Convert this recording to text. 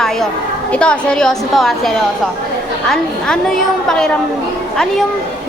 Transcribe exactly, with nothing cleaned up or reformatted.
Tayo. Ito, seryoso to ah, seryoso. An- ano yung pakiram, ano yung